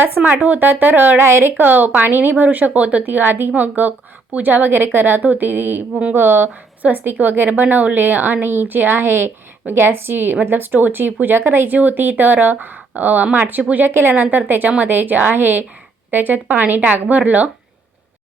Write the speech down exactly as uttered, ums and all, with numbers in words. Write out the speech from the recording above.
माठ होता तर डायरेक्ट पाणी नाही भरू शकत होती. आधी मग पूजा वगैरे करत होती, मग स्वस्तिक वगैरे बनवले आणि जे आहे गॅसची मतलब स्टोवची पूजा करायची होती. तर माठची पूजा केल्यानंतर त्याच्यामध्ये जे आहे त्याच्यात पाणी टाक भरलं.